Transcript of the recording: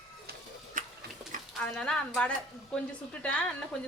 அதனால் அந்த வடை கொஞ்சம் சுட்டுட்டேன், இன்னும் கொஞ்சம்.